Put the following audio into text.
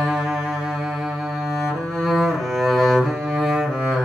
(no speech)